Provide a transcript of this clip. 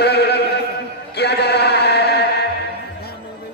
किया जा रहा है।